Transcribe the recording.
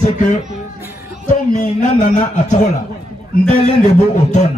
C'est que tɔn min n'a nana a tɔgɔ la, n dalen de b'o tɔn na.